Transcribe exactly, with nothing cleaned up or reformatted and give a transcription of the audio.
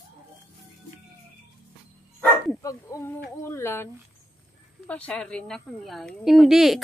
Pag umuulan, basa rin ako niya. Yung Hindi.